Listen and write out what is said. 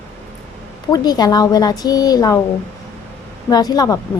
พูดดีกับเราเวลาที่เราแบบเหมือน